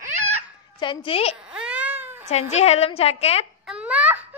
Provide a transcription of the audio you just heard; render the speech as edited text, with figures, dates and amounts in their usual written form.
Janji? Janji helm jaket? Emah.